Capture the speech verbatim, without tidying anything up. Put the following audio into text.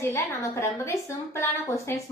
நமக்கு ரொம்பவே சிம்பிளான கொஸ்டின்ஸ்.